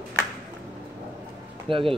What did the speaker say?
لا.